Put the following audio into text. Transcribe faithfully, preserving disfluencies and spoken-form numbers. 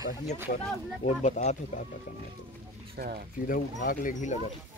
सही पर वो बतात है का का करना है। अच्छा। सीधा उठा के ले ही लगा।